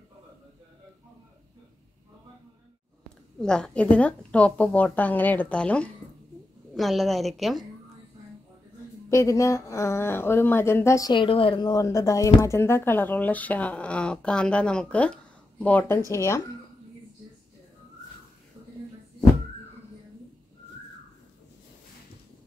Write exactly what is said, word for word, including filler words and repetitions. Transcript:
ഇതാ ഇതിന് top bottom അങ്ങനെ എടുത്താലും നല്ലതായിരിക്കും. അപ്പം ഇതിന് ഒരു മജന്ത ഷെയ്ഡ് വരുന്നതുകൊണ്ട് ഇതാ ഈ മജന്ത കളറുള്ള ഷാ കാന്ത നമുക്ക് ബോട്ടം ചെയ്യാം.